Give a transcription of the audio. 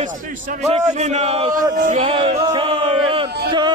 16 out. You have shower.